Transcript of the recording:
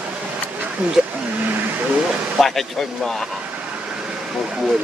បែរជួយមកមួយ។